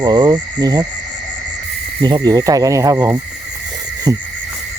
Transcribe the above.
นี่ครับ นี่ครับอยู่ใกล้ๆกันนี่ครับผม